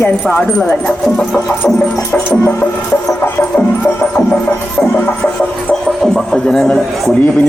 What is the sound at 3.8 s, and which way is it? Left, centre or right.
Music, left.